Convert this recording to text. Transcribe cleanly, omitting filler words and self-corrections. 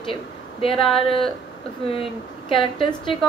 There are characteristic.